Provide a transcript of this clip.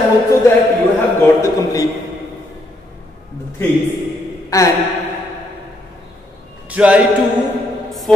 Hope so that you have got the complete things and try to.